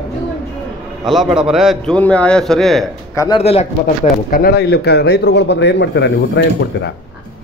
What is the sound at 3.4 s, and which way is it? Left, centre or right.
Speech, left.